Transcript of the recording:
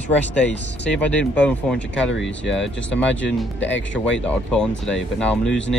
Rest days. See if I didn't burn 400 calories, yeah. Just imagine the extra weight that I'd put on today, but now I'm losing it.